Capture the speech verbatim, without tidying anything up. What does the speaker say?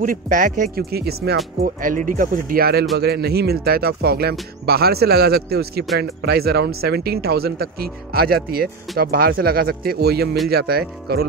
पूरी पैक है क्योंकि इसमें आपको L E D का कुछ D R L वगैरह नहीं मिलता है, तो आप फॉग लैम्प बाहर से लगा सकते हो। उसकी price around seventeen thousand तक की आ जाती है, तो आप बाहर से लगा सकते हैं, ओ ई एम मिल जाता है करोल।